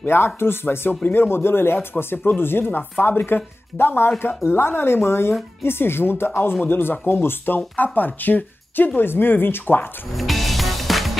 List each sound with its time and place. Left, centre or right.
0.0 s speech: left
10.1 s music: centre